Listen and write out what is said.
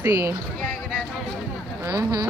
Sí.